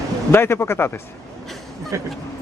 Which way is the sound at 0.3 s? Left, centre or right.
Left.